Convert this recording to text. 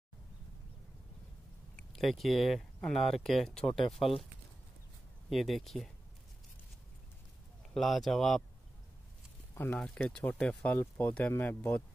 देखिए अनार के छोटे फल, ये देखिए लाजवाब अनार के छोटे फल पौधे में बहुत।